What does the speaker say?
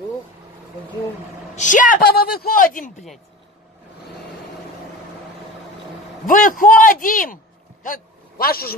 Щапова, выходим, блядь! Выходим! Да, вашу ж.